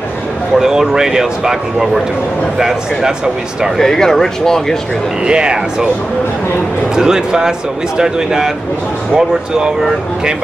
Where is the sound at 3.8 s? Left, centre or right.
Centre.